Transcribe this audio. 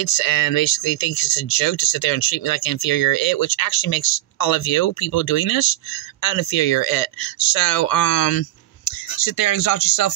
And basically think it's a joke to sit there and treat me like an inferior it, which actually makes all of you people doing this an inferior it. So, sit there and exalt yourself.